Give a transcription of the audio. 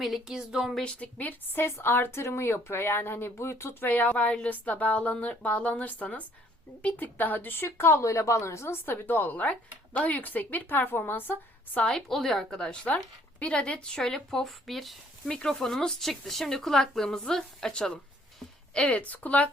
%15'lik bir ses artırımı yapıyor. Yani hani Bluetooth veya wireless'la bağlanırsanız bir tık daha düşük, kabloyla bağlanırsanız tabii doğal olarak daha yüksek bir performansa sahip oluyor arkadaşlar. Bir adet şöyle pof bir mikrofonumuz çıktı. Şimdi kulaklığımızı açalım. Evet, kulak.